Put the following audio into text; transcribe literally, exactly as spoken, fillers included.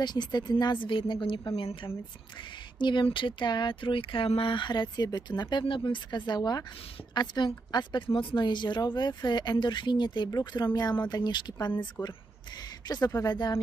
Niestety nazwy jednego nie pamiętam, więc nie wiem, czy ta trójka ma rację bytu. Na pewno bym wskazała aspekt, aspekt mocno jeziorowy w endorfinie tej blue, którą miałam od Agnieszki Panny z Gór. Przez opowiadałam.